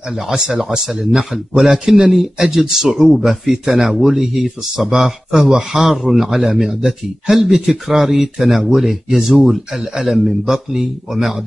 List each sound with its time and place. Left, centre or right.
0.3 s a man's voice: centre
10.4 s speech: centre